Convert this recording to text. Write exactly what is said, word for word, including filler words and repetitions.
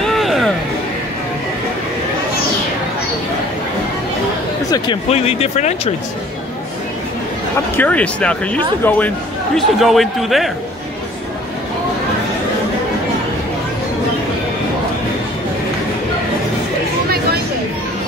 Ah. It's a completely different entrance. I'm curious now, because you used to go in, you used to go in through there. Who am I going with?